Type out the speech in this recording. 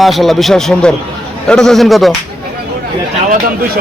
মাশাআল্লাহ, বিশাল সুন্দর। এটা চাইছেন কত? চাওয়া দাম 200।